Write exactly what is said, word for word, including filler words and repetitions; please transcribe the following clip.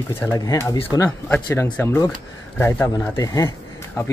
कुछ अलग हैं। अब इसको ना अच्छे ढंग से हम लोग रायता बनाते हैं। अब।